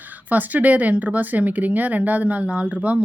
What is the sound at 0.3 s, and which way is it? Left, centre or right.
Speech, right.